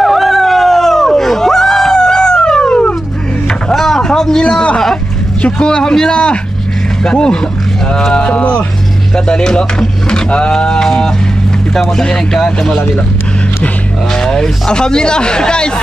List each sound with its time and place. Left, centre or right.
0.0 s dog: centre
3.7 s a sound: centre
5.4 s speech: centre
14.2 s speech: centre